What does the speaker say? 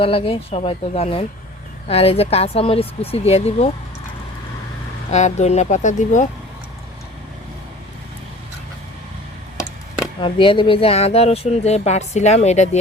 লাগে, সবাই তো জানেন। আর এই যে কাঁচামরিচ কুচি দিয়ে দিব, আর ধনিয়া পাতা দিব, আর দিয়ে দেবে যে আদা রসুন যে বাটছিলাম এটা দিয়ে।